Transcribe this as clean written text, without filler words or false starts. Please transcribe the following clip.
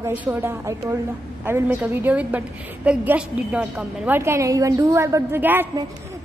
I showed, I told I will make a video with, but the guest did not come, man. What can I even do about the guest, man?